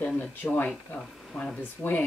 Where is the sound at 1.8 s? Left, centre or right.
Left.